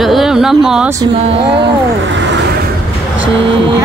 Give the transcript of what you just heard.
Nó mò gì mà.